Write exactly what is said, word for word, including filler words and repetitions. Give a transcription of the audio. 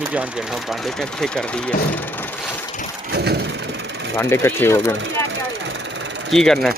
जान जो भांडे इकट्ठे कर दी है, भांडे इकट्ठे हो गए। की करना?